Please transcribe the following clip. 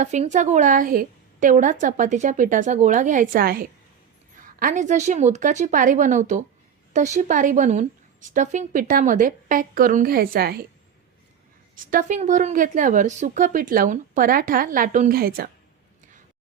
स्टफिंगचा गोळा आहे तेवढाच चपातीच्या पिठाचा गोळा घ्यायचा आहे आणि जशी मोदकाची पारी बनवतो तशी पारी बनवून स्टफिंग पिठामध्ये पॅक करून घ्यायचा आहे. स्टफिंग भरून घेतल्यावर सुकं पीठ लावून पराठा लाटून घ्यायचा.